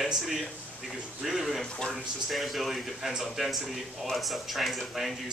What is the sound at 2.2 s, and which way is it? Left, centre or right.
Speech, centre.